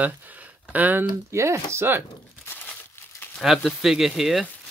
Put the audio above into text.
And yeah, so I have the figure here.